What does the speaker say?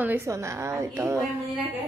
Acondicionado y todo. Pueden venir a.